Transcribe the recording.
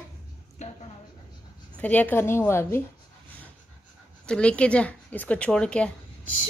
फरिया का नहीं हुआ अभी, तो लेके जा इसको, छोड़ क्या।